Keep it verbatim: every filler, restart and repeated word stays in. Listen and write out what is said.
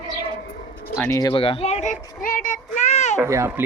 आणि हे बघा, हे आपली.